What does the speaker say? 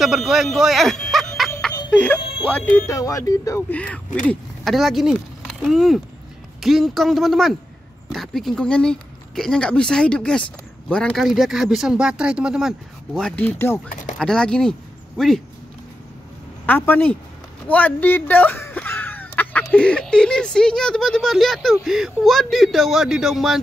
Bergoyang-goyang. Wadidaw, wadidaw. Widih, ada lagi nih. King Kong teman-teman. Tapi King Kongnya nih kayaknya nggak bisa hidup guys. Barangkali dia kehabisan baterai teman-teman. Wadidaw, ada lagi nih. Widih, apa nih? Wadidaw. Ini singa teman-teman, lihat tuh. Wadidaw, wadidaw, mantap.